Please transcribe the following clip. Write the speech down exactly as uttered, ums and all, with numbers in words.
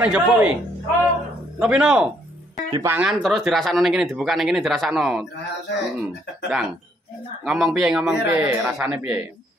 Nang jaba wi. Nopino. Dipangan terus dirasakno ning kene, dibuka ning kene dirasakno. Heeh. Ndang. Ngomong piye, ngomong piye, rasane piye?